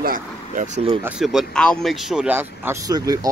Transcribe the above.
Absolutely. I said, but I'll make sure that I circulate